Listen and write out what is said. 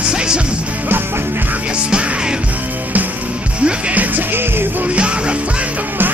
Sensations up and down your spine. You get into evil, you're a friend of mine.